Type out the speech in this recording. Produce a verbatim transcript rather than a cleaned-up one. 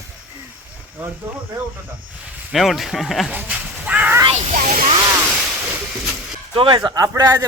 અડધો નેવું ટકા. નેવું. તો ગાઈસ, આપણે આજે.